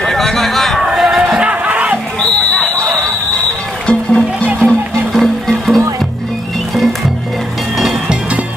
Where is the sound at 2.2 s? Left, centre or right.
Centre.